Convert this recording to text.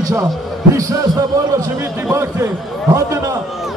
I šesta borba će biti Bakte Adnana.